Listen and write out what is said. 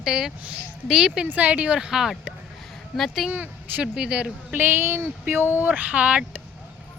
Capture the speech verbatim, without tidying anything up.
Deep inside your heart, nothing should be there. Plain pure heart.